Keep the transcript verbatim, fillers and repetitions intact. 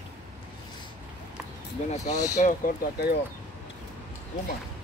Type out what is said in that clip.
Yo en la casa de aquellos corto aquellos Puma.